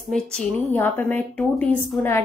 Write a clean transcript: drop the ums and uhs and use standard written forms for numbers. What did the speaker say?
इसमें चीनी, यहाँ पे मैं 2 टीस्पून ऐड।